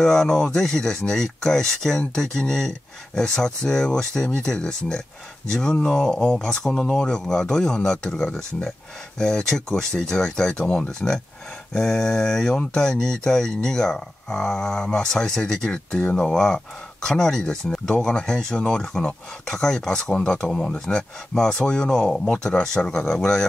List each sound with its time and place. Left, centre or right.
0.0 s speech: centre